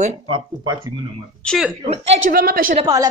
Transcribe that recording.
Ou pa timoun an mwen. Et tu veux m'empêcher de parler?